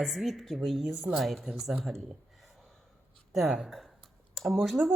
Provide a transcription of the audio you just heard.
Звідки ви її знаєте взагалі? Так. А можливо,